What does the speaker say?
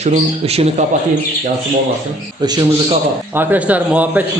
Şunun ışığını kapatayım. Yansıma olmasın. Işığımızı kapat. Arkadaşlar, muhabbet.